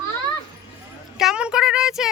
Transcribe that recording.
কেমন করে রয়েছে?